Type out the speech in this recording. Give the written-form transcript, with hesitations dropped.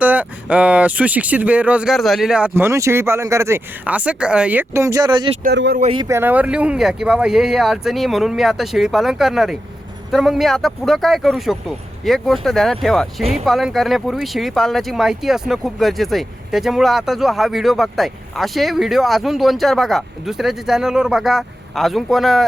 आता सुशिक्षित बेरोजगार झालेले आहात म्हणून शेळीपालन करायचं आहे, असं एक तुमच्या रजिस्टरवर, वही पेनावर लिहून घ्या की बाबा हे हे अडचणी आहे म्हणून मी आता शेळीपालन करणार आहे, तर मग मी आता पुढं काय करू शकतो? एक गोष्ट ध्यानात ठेवा, शेळीपालन करण्यापूर्वी शेळीपालनाची माहिती असणं खूप गरजेचं आहे. त्याच्यामुळं आता जो हा व्हिडिओ बघताय, असे व्हिडिओ अजून दोन चार बघा, दुसऱ्याच्या चॅनलवर बघा, अजून कोणा.